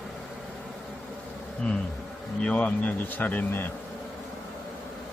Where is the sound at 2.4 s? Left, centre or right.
Centre.